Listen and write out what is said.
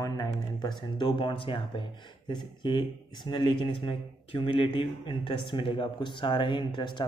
99%। दो बॉन्ड्स यहाँ पे हैं जैसे ये इसमें, लेकिन इसमें क्यूमुलेटिव इंटरेस्ट मिलेगा आपको, सारा ही इंटरेस्ट।